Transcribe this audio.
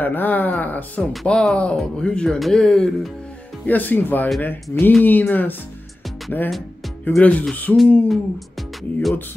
Paraná, São Paulo, Rio de Janeiro, e assim vai, né? Minas, né? Rio Grande do Sul e outros.